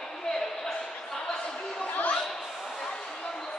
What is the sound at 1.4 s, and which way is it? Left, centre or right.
Chatter, centre.